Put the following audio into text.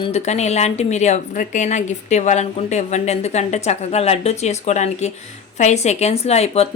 అందుకని ఇలాంటి మీరు ఎవరికైనా గిఫ్ట్ ఇవ్వాలనుకుంటే ఇవ్వండి. ఎందుకంటే చక్కగా లడ్డు చేసుకోవడానికి 5 సెకండ్స్లో అయిపోతుంది.